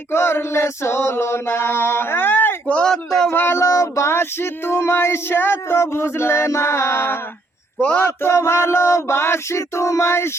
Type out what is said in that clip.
করলে চলো না। কত ভালোবাসি তোমায় সে তো বুঝলে না, কত ভালোবাসি তোমায়।